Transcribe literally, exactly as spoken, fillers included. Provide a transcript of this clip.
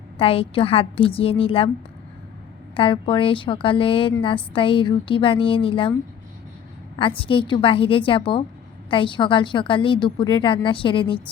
তাই একটু হাত ভিজিয়ে নিলাম। তারপরে সকালে নাস্তায় রুটি বানিয়ে নিলাম। আজকে একটু বাহিরে যাব, তাই সকাল সকালই দুপুরের রান্না সেরে নিচ্ছি।